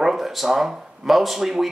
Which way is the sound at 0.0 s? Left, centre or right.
Centre.